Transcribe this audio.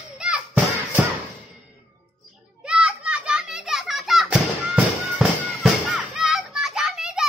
देश माझा मी देशाचा, देश माझा मी.